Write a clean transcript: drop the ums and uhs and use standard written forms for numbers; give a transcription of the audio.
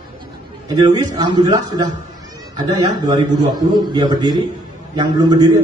Edelweiss alhamdulillah sudah ada ya, 2020 dia berdiri. Yang belum berdiri.